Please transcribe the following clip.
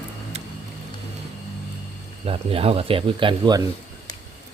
ลาบเนื้อเฮาก็แซ่บคือกันล้วน